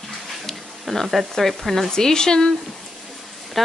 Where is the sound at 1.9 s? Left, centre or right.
Centre.